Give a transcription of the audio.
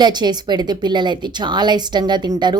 ఇలా చేసి పెడితే పిల్లలైతే చాలా ఇష్టంగా తింటారు.